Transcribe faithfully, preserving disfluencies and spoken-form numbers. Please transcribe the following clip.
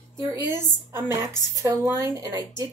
There is a max fill line, and I did